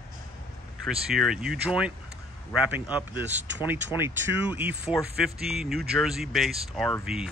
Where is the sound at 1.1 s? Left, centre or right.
Centre.